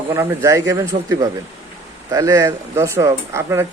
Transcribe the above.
তখন আপনি যাই খাবেন শক্তি পাবেন। তাহলে দর্শক, আপনারা।